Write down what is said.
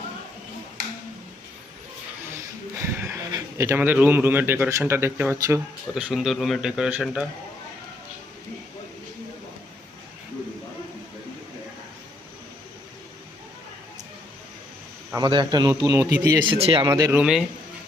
এটা আমাদের রুমের ডেকোরেশনটা দেখতে পাচ্ছ, কত সুন্দর রুমের ডেকোরেশনটা। আমাদের একটা নতুন অতিথি এসেছে আমাদের রুমে।